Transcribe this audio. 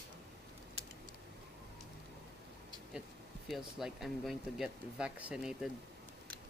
It feels like I'm going to get vaccinated.